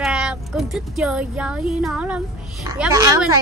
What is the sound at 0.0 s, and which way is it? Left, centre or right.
A child's voice, centre.